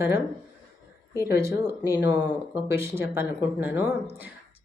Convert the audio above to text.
నమస్కారం. ఈరోజు నేను ఒక విషయం చెప్పాలనుకుంటున్నాను.